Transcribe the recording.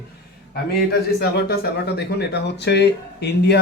আমি এটা যে স্যালোয়ারটা দেখুন, এটা হচ্ছে ইন্ডিয়া।